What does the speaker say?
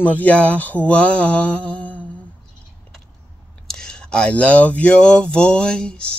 Of Yahuwah. I love your voice.